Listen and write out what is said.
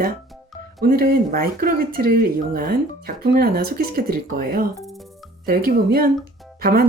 오늘은 마이크로비트를 이용한 작품을 하나 소개시켜 드릴 거예요. 자, 여기 보면 밤한